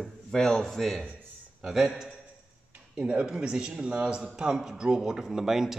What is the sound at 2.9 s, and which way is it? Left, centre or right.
A man's voice, right.